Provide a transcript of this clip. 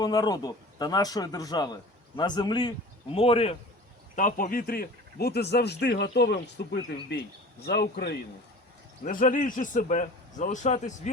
Народу та нашої держави на землі, в морі та в повітрі бути завжди готовим вступити в бій за Україну. Не жаліючи себе, залишатись.